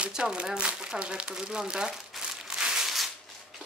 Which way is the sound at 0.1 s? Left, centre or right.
Centre.